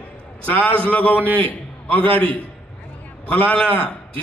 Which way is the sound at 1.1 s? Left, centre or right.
Right.